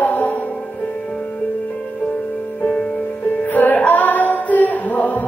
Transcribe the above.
För allt du har.